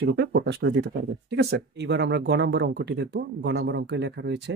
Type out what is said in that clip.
রূপে প্রকাশ করে দিতে পারবে। ঠিক আছে, এইবার আমরা গ নম্বর অঙ্কটি দেখব। গ নম্বর অঙ্কে লেখা রয়েছে।